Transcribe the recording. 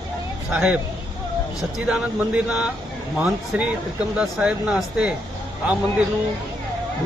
સાહેબ સચ્ચિદાનંદ મંદિરના મહંત શ્રી ત્રિકમદાસ સાહેબના હસ્તે આ મંદિરનું.